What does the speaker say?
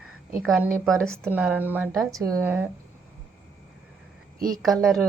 ఇక అన్నీ పరుస్తున్నారనమాట. ఈ కలర్.